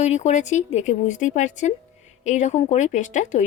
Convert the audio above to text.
তৈরি করেছি, দেখে বুঝতেই পারছেন। এই রকম করে পেস্টটা তৈরি।